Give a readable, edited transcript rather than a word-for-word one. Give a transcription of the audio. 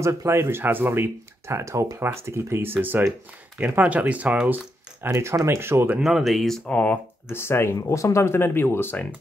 I've played, which has lovely tactile plasticky pieces. So you're going to punch out these tiles, and you're trying to make sure that none of these are the same, or sometimes they're meant to be all the same.